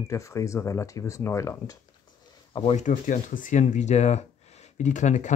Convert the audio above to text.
Der Fräse relatives Neuland. Aber euch dürfte ja interessieren, wie die kleine Kante.